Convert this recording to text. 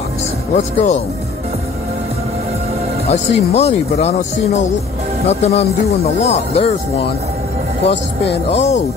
Let's go. I see money, but I don't see nothing undoing the lock. There's one. Plus spin. Oh,